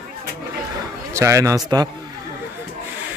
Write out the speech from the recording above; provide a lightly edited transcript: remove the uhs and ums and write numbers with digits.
चाय नाश्ता।